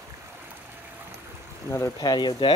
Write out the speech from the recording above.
Another patio deck.